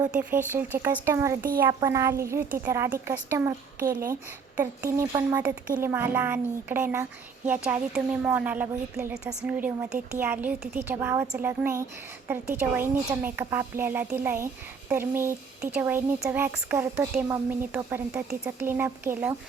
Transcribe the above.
होते फेशियलचे कस्टमर. दिया पण आलेली होती, तर आधी कस्टमर केले, तर तिने पण मदत केली मला. आणि इकडे ना याच्या आधी तुम्ही मोनाला बघितलेलंच असेल व्हिडिओमध्ये, ती आली होती, तिच्या भावाचं लग्न आहे, तर तिच्या वहिनीचा मेकअप आपल्याला दिला आहे. तर मी तिच्या वहिनीचं वॅक्स करत होते, मम्मीने तोपर्यंत तिचं क्लीनअप केलं.